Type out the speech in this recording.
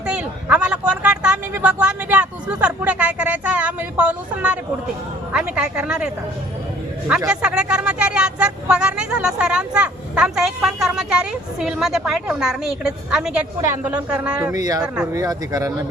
येईल. आम्हाला कोण काढता, आम्ही बी बघू, आम्ही बी हात उचलू सर. पुढे काय करायचं आहे, आम्ही बी पाऊल उचलणार आहे पुढे. आम्ही काय करणार आहे तर आमचे सगळे कर्मचारी आज जर पगार नाही झाला सर आमचा, तर आमचा एक पण कर्मचारी सिव्हिलमध्ये पाय ठेवणार नाही. इकडे आम्ही गेट पुढे आंदोलन करणार. तुम्ही यापूर्वी अधिकाऱ्यांना.